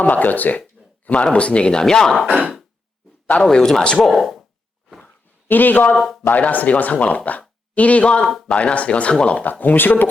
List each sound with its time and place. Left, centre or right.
0.0 s speech: left; by 2.1 s centre
2.2 s speech: right
3.4 s speech: centre
4.0 s speech: centre
5.5 s speech: left